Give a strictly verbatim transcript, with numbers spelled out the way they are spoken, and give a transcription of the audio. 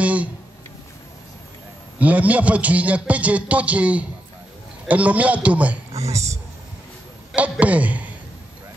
Le míaƒe du yi nye Kpedze Todze enɔ mía dome. Yes. Egbe.